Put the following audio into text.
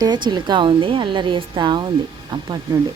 చిలుక ఉంది, అల్లరి చేస్తూ ఉంది అప్పటి నుండి.